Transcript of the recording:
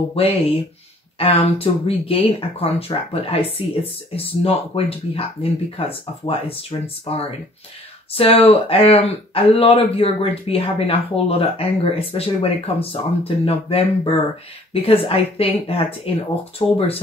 Way to regain a contract, but I see it's not going to be happening because of what is transpiring. So a lot of you are going to be having a whole lot of anger, especially when it comes to November, because I think that in October,